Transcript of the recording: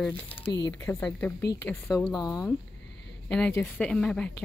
Birds feed because like their beak is so long, and I just sit in my backyard.